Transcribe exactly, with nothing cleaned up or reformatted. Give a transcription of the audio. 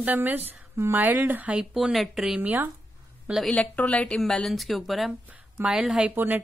Symptom is mild hyponatremia, मतलब electrolyte imbalance के ऊपर है, माइल्ड हाइपोनेट्रेमिया।